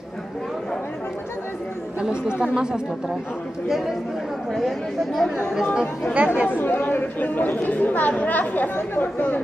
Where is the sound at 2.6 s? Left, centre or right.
Centre.